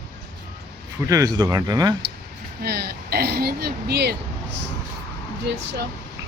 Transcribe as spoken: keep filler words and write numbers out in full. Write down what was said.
ফুটে রয়েছে দোকানটা না? হ্যাঁ, এই যে বিয়ের ড্রেস সব।